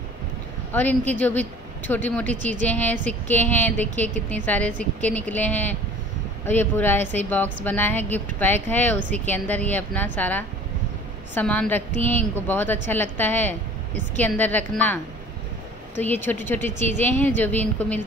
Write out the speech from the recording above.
और इनकी जो भी छोटी मोटी चीज़ें हैं, सिक्के हैं, देखिए कितने सारे सिक्के निकले हैं। और ये पूरा ऐसे ही बॉक्स बना है, गिफ्ट पैक है, उसी के अंदर ये अपना सारा सामान रखती हैं। इनको बहुत अच्छा लगता है इसके अंदर रखना। तो ये छोटी छोटी चीज़ें हैं जो भी इनको मिलती।